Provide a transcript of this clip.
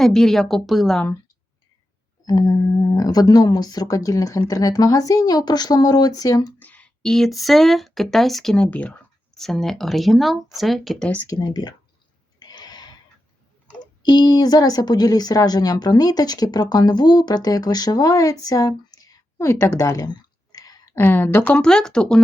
Набір я купила в одному з рукодільних інтернет-магазинів у прошлому році. І це китайський набір. Це не оригінал, це китайський набір. І зараз я поділюсь враженням про ниточки, про канву, про те, як вишивається, ну і так далі. До комплекту у